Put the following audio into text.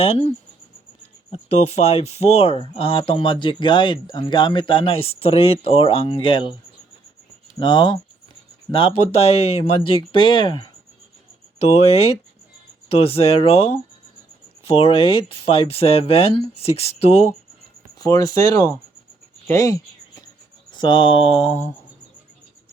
254 ang atong magic guide. Ang gamit ana straight or angle. No? Naa pod tay magic pair. 28 20 48 57 62 40. Okay. So,